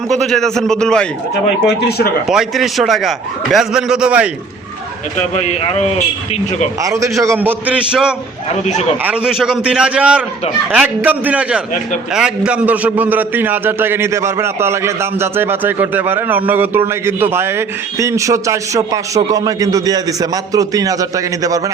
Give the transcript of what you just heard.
কত চাইতেছেন বদুল ভাই? এটা ভাই 3500 টাকা। 3500 টাকা। বেচবেন কত ভাই? এটা ভাই আরো 300 কম। আরো 300 কম, 3200। আরো 200 কম। আরো 200 কম, 3000। একদম। একদম 3000। একদম। একদম। দর্শক বন্ধুরা, 3000 টাকা নিতে পারবেন। আপনারা লাগলে দাম যাচাই বাছাই করতে পারেন। অন্য তুলনায় কিন্তু ভাই 300, 400, 500 কমে কিন্তু দিয়ে দিছে। মাত্র 3000 টাকা নিতে পারবেন।